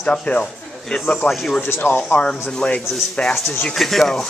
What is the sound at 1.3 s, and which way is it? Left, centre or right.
Speech, centre.